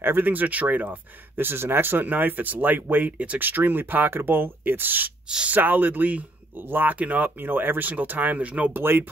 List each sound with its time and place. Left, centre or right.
0.0 s speech: right